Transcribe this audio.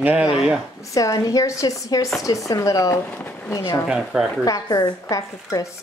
Yeah, there you go. So, and here's just some little, you know, some kind of crackers. Cracker crisp.